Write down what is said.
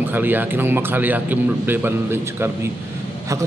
Meghalaya, ki nong Meghalaya kim dei ban leit sha Karbi. Ha ka